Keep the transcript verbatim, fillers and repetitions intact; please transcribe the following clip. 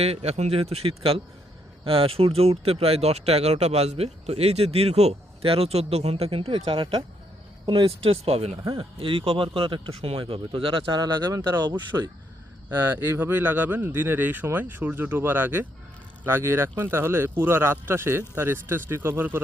এখন যেহেতু শীতকাল, সূর্য উঠতে প্রায় দশটা এগারোটা বাজবে, তো এই যে দীর্ঘ তেরো চোদ্দো ঘন্টা কিন্তু এই চারাটা কোনো স্ট্রেস পাবে না, হ্যাঁ, এই রিকভার করার একটা সময় পাবে। তো যারা চারা লাগাবেন তারা অবশ্যই এইভাবেই লাগাবেন, দিনের এই সময় সূর্য ডোবার আগে লাগিয়ে রাখবেন, তাহলে পুরো রাতটা সে তার স্ট্রেস রিকভার করার।